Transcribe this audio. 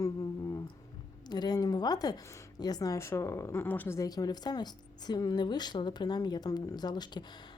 реанімувати. Я знаю, що можна з деякими олівцями, з цим не вийшло, але принаймні я там залишки.